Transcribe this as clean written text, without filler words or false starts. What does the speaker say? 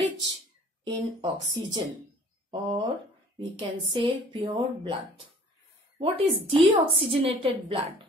Rich in oxygen, or we can say pure blood. What is deoxygenated blood?